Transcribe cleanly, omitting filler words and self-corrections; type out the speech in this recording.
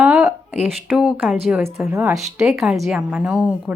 ಎಷ್ಟು ಕಾಳಜಿ ವಹಿಸ್ತಾರೋ ಅಷ್ಟೇ ಕಾಳಜಿ ಅಮ್ಮನೂ ಕೂಡ.